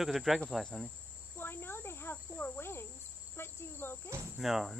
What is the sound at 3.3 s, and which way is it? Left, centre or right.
Insect, left.